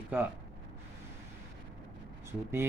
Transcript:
ก็ สูตรนี้